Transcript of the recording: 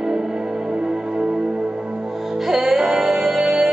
Hey.